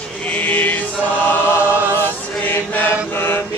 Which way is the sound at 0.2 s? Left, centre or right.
Left.